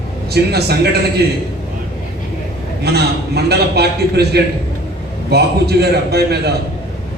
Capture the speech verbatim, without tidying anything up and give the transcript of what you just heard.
చిన్న సంఘటనకి మన మండల పార్టీ ప్రెసిడెంట్ బాపూజీ గారి అబ్బాయి మీద.